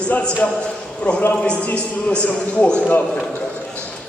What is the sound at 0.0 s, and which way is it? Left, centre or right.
A man's voice, left.